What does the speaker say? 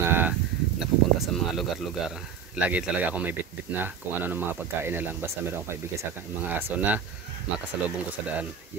Napupunta sa mga lugar-lugar, lagi talaga ako may bitbit na kung ano ng mga pagkain na lang, basta meron akong maibigay sa mga aso na makasalubong ko sa daan.